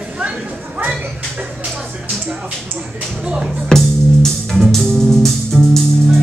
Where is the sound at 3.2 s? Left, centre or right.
Centre.